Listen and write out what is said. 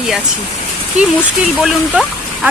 আছি। কি মুশকিল বলুন তো।